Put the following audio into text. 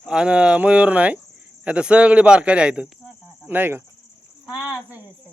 आणि मयूर नाही, आता सगळी बारकाली आहेत, नाही का? हा, सगळे.